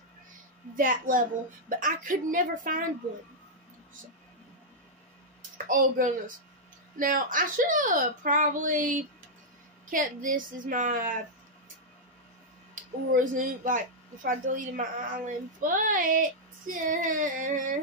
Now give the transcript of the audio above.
That level, but I could never find one. So, oh goodness. Now, I should have probably kept this as my resume, like if I deleted my island, but.